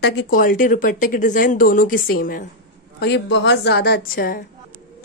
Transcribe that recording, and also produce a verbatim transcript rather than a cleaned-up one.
की क्वालिटी, दुपट्टे की डिजाइन दोनों की सेम है और ये बहुत ज्यादा अच्छा है।